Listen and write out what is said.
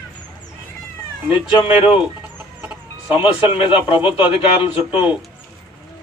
నిత్యం మీరు సమస్యల మీద ప్రభుత్వ అధికారుల చుట్టూ.